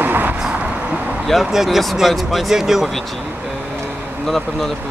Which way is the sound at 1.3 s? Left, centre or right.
Centre.